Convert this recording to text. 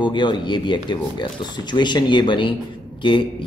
हो गया और ये भी एक्टिव हो गया। तो सिचुएशन ये बनी कि।